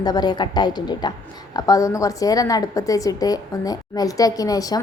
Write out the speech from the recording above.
എന്താ പറയുക, കട്ടായിട്ടുണ്ട് കേട്ടോ. അപ്പോൾ അതൊന്ന് കുറച്ച് നേരം ഒന്ന് അടുപ്പത്ത് വെച്ചിട്ട് ഒന്ന് മെൽറ്റാക്കിയതിന് ശേഷം.